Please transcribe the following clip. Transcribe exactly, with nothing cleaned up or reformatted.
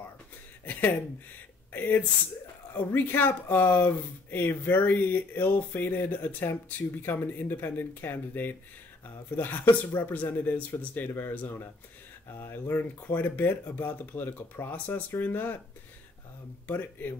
And it's a recap of a very ill-fated attempt to become an independent candidate uh, for the House of Representatives for the state of Arizona. Uh, I learned quite a bit about the political process during that, um, but it, it